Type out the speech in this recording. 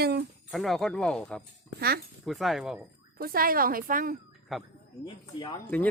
หนึ่ง เพิ่นว่าคนเว้าครับ ฮะ ผู้ชายเว้า ผู้ชายเว้าให้ฟัง ครับ ได้ยินเสียง ได้ยิน